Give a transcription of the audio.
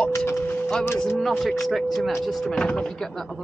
I was not expecting that. Just a minute, let me get that other.